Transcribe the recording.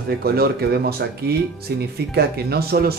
De color que vemos aquí significa que no solo